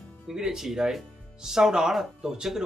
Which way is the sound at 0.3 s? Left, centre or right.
Centre.